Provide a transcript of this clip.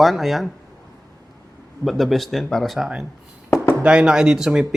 Ayan. But the best din para sa akin. Dahil na kayo dito sa may